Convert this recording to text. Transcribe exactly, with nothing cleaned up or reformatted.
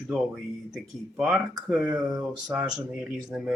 Чудовий такий парк, е, обсаджений різними.